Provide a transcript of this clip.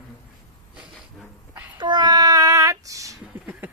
Scratch!